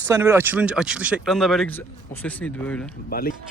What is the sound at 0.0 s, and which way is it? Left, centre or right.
A man's voice, centre.